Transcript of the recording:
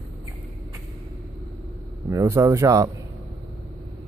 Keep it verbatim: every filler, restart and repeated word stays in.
On the other side of the shop.